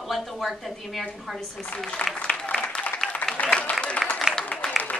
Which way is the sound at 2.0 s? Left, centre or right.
Left.